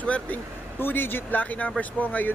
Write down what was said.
Swerteng 2-digit lucky numbers po ngayon.